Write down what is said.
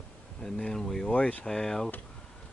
And then we always have